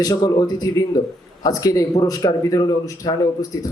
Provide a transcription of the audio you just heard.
সকল অতিথিবৃন্দ আজকের এই পুরস্কার বিতরণী অনুষ্ঠানে উপস্থিত।